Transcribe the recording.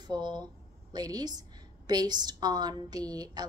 Ladies based on the